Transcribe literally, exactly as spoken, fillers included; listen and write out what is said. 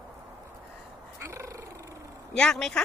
ยากไหมคะ?